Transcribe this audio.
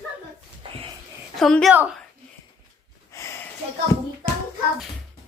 덤벼. 제가 몽땅 다.